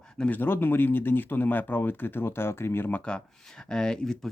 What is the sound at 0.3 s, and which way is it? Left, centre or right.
Speech, left.